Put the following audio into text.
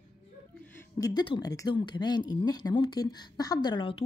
جدتهم قالت لهم كمان ان إحنا ممكن نحضر العطور.